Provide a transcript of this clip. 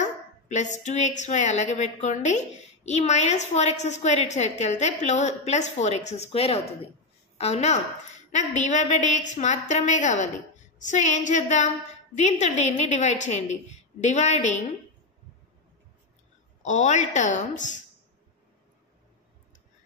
Plus 2xy అలాగే పెట్టుకోండి. ఈ -4x² ఇటు సైడ్కి వెళ్తే ప్లస్ 4x² అవుతుంది, అవునా? నాకు DY by dx మాత్రమే కావాలి. సో ఏం చేద్దాం, దీంతో దీన్ని డివైడ్ చేయండి. Dividing all terms.